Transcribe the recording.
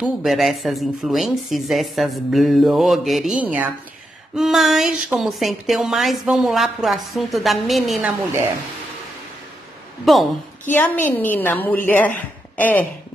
Youtuber, essas influencers, essas blogueirinhas. Mas, como sempre tem o mais, vamos lá pro assunto da menina mulher. Bom, que a menina mulher é.